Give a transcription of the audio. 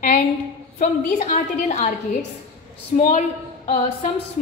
And from these arterial arcades, some